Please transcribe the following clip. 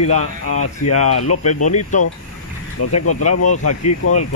Hacia López Bonito. Nos encontramos aquí con el